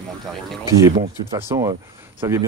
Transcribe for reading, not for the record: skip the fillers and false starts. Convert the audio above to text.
Puis bon, de toute façon, ça vient bien.